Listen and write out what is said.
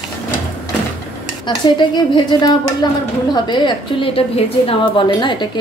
আচ্ছা, এটাকে ভেজে নেওয়া বললে আমার ভুল হবে, অ্যাকচুয়ালি এটা ভেজে নেওয়া বলে না, এটাকে।